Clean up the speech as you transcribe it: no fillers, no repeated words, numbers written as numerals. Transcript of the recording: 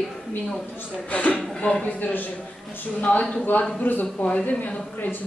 Minuta, što ja kažem, koliko izdržim. Znači, u naletu gladi brzo pojedem i onda krećem.